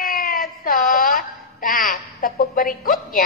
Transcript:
So, nah, tepuk berikutnya.